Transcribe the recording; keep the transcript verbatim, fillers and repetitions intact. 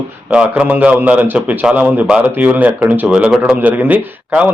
అక్రమంగా ఉన్నారని చెప్పి చాలా మంది భారతీయుల్ని అక్కడి నుంచి వెళ్ళగొట్టడం జరిగింది. కావున.